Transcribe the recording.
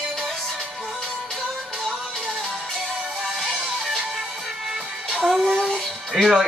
You know,